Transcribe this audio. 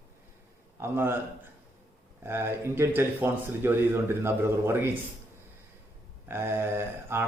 അന്ന് ഇന്ത്യൻ ടെലിഫോൺസിൽ ജോലി ചെയ്തുകൊണ്ടിരുന്ന ബ്രദർ വർഗീസ് ആണ്.